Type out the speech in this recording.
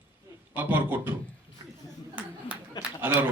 ಪಾಪ ಅವ್ರು ಕೊಟ್ಟರು. ಅದವರು.